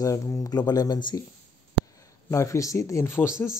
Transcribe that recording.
a global MNC. Now if you see the Infosys,